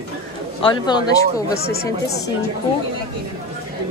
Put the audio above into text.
Olha o valor da escova, 65.